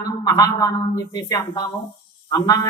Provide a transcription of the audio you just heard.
మహాదానం అని చెప్పేసి అంటాము. అన్నం.